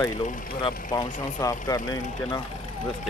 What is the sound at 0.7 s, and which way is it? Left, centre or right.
Speech, centre.